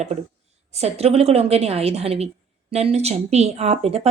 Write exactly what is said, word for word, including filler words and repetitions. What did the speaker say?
శత్రువులకు లొంగని ఆయుధానివి. నన్ను చంపి ఆ పిదప.